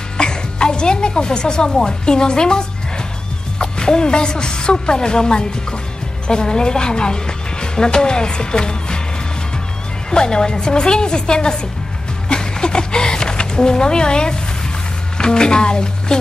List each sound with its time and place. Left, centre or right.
0.2 s a woman's voice: left
10.1 s a woman's voice: left
12.3 s a sound: left
15.1 s speech: left